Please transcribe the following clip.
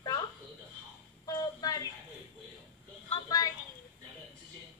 Tok? 和得好， Ovary. 还会为荣，跟和得不好，两个人之间。